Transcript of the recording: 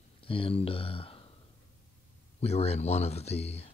And we were in one of the